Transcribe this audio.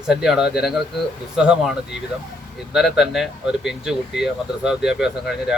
ശല്യമാണ്. ജനങ്ങൾക്ക് ദുസ്സഹമാണ് ജീവിതം. ഇന്നലെ തന്നെ ഒരു പിഞ്ചു കുട്ടിയെ മദ്രസ വിദ്യാഭ്യാസം കഴിഞ്ഞ്.